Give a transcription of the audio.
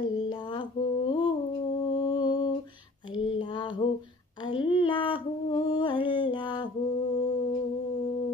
Allahu Allahu Allahu Allahu.